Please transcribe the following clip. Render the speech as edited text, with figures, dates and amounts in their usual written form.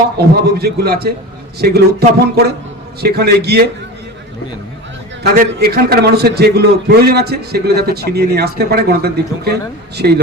অভাব অভিযোগগুলো আছে সেগুলো উত্থাপন করে সেখানে গিয়ে তাদের এখানকার মানুষের যেগুলো প্রয়োজন আছে সেগুলো যাতে ছিনিয়ে নিয়ে আসতে পারে গণতান্ত্রিক প্রক্রিয়ায়, সেই।